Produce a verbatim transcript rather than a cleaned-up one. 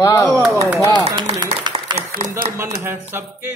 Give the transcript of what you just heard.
वाह वाह वाह। तन में एक सुंदर मन है सबके।